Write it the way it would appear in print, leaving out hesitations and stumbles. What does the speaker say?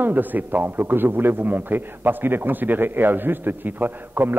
Un de ces temples que je voulais vous montrer, parce qu'il est considéré, et à juste titre, comme